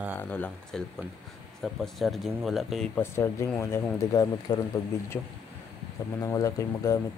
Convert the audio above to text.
Ano lang, cellphone. Sa fast charging, wala koy fast charging mo na akong gigamit karon pag video. Tama nang wala koy magamit.